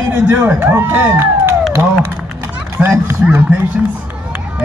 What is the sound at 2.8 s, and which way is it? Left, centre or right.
Speech, right.